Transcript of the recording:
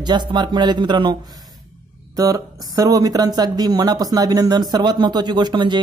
जास्त मार्क मिळालेत मित्रांनो. तर सर्व मित्रांचं अगदी मनापासून अभिनंदन. सर्वात महत्त्वाची गोष्ट म्हणजे.